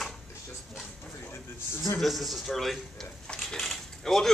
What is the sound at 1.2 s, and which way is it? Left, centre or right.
Speech, left.